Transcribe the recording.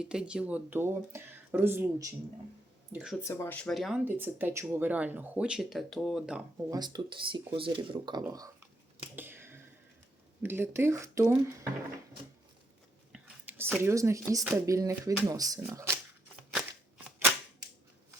Дійти діло до розлучення. Якщо це ваш варіант і це те, чого ви реально хочете, то да, у вас тут всі козирі в рукавах. Для тих, хто в серйозних і стабільних відносинах.